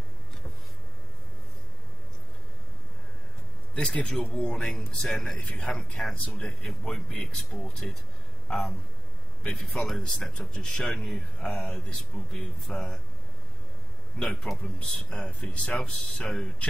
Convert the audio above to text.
This gives you a warning saying that if you haven't cancelled it, it won't be exported. But if you follow the steps I've just shown you, this will be of no problems for yourselves. So.